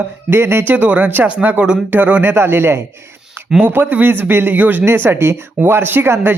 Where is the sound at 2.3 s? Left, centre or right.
Right.